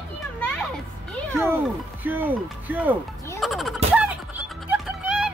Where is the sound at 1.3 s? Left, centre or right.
Centre.